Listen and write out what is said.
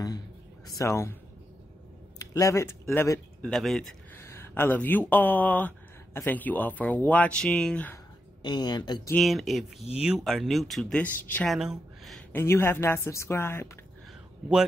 So love it, love it, love it. I love you all. I thank you all for watching. And again, if you are new to this channel and you have not subscribed, what